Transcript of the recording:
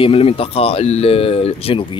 من المنطقة الجنوبية.